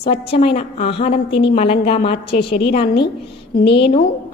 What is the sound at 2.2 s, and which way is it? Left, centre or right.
Speech, left.